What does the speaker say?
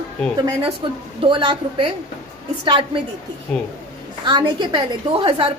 तो मैंने उसको 2 लाख रुपए स्टार्ट में दी थी। आने के पहले 2000।